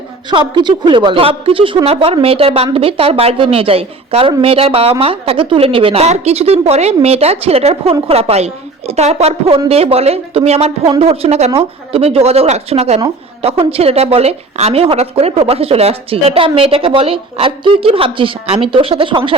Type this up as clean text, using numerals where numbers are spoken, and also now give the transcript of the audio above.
সবকিছু খুলে বলে। সবকিছু শোনার পর মেয়েটার বান্ধবী তার বাড়িতে নিয়ে যায়, কারণ মেয়েটার বাবা মা তাকে তুলে নেবে না। তার কিছুদিন পরে মেয়েটা ছেলেটার ফোন খোলা পায়। তারপর ফোন দিয়ে বলে, তুমি আমার ফোন ধরছো না কেন, তুমি যোগাযোগ রাখছো না কেন? তখন ছেলেটা বলে, আমি হঠাৎ করে প্রবাসে চলে আসছি। এটা মেয়েটাকে বলে, আর তুই কি ভাবছিস আমি তোর সাথে সংসার